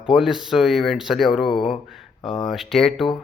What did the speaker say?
Police ಈವೆಂಟ್ಸಲ್ಲಿ ಅವರು state.